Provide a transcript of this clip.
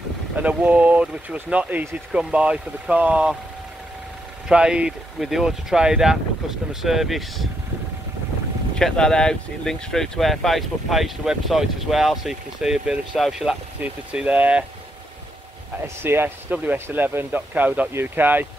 An award which was not easy to come by for the car trade with the Auto Trader for customer service. Check that out. It links through to our Facebook page, the website as well, so you can see a bit of social activity there at scsws11.co.uk.